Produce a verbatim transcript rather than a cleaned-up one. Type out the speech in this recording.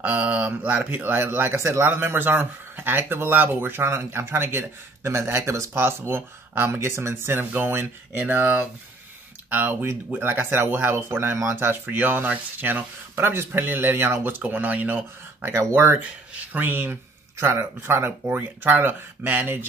Um, a lot of people, like, like I said, a lot of members aren't active a lot, but we're trying to, I'm trying to get them as active as possible. I'm gonna get some incentive going, and uh, uh, we, we like I said, I will have a Fortnite montage for y'all on our channel, but I'm just pretty letting y'all know what's going on. You know, like I work, stream, try to try to organ, try to manage.